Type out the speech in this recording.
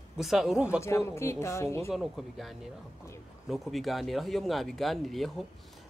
Gusa urumva ko Mukongera mukitahira. Urufunguzo ni ukubiganiraho. Iyo mwabiganiriyeho.